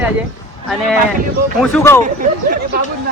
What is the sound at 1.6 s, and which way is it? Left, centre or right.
Speech, centre.